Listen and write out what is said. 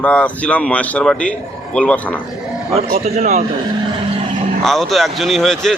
আমরা আসছিলাম মহেশ্বরবাটি, পোলবা থানা। মোট কতজন আহত? আহত একজনই হয়েছে।